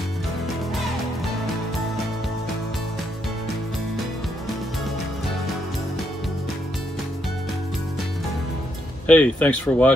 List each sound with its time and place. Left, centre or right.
9.0 s speech: centre